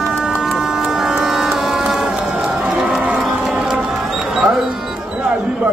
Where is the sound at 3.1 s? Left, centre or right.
Right.